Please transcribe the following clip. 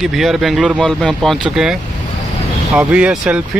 VR Bangalore mall में हम पहुंच चुके हैं। अभी ये सेल्फी।